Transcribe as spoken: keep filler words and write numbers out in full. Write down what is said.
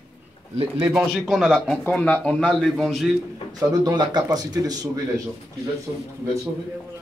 L'évangile, qu'on a, qu'on a, on a l'évangile, ça nous donne la capacité de sauver les gens. Tu veux être sauvé, tu veux être sauvé?